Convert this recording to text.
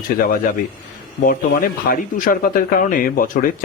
যাওয়া যাবে। বর্তমানে ভারী তুষারপাতের কারণে বছরের